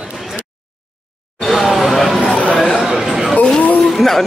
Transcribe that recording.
Oh, no.